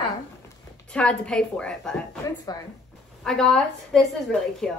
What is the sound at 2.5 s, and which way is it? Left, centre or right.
Speech, centre.